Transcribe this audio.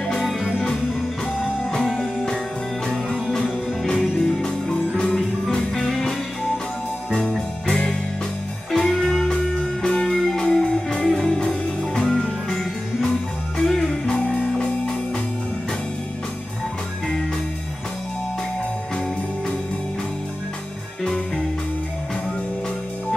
(no speech)